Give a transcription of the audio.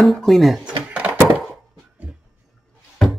Clean it.